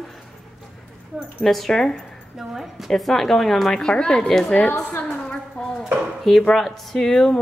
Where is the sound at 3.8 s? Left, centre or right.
Centre.